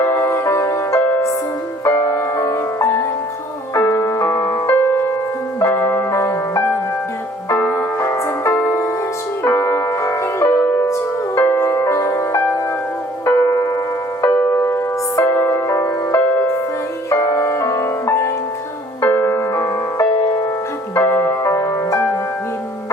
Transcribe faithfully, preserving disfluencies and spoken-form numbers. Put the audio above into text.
สุมไฟ ตานคอ คงมันไม่มอดดับดอกจันเอ๋ยช่วยบอกให้ลมช่วยเป่า สุม ไฟให้ แรงเข้า พัดไล่ความเยือกเย็น